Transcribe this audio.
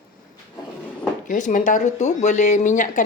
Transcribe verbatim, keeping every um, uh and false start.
Okey, sementara tu boleh minyakkan.